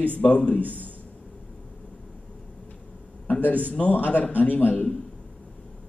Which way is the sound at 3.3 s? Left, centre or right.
Left.